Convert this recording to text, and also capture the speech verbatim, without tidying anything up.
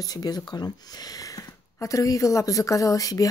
Себе закажу. От Reviva Labs заказала себе.